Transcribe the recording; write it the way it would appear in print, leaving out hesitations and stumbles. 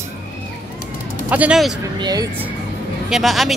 I don't know it's been mute. Yeah, but I mean.